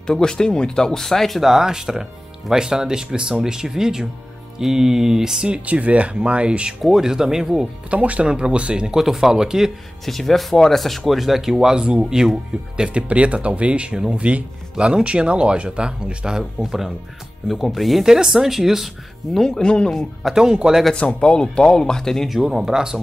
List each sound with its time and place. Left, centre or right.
0.0 s speech: centre
1.4 s speech: centre
5.7 s speech: right
6.8 s speech: centre
7.9 s speech: right
8.9 s speech: centre
10.0 s speech: centre
13.1 s speech: right; by 18.9 s centre
19.3 s speech: centre
20.3 s speech: centre
20.9 s speech: centre
22.3 s speech: centre